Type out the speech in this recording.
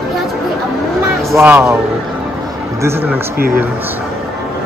You have to pay a massive. Wow, this is an experience.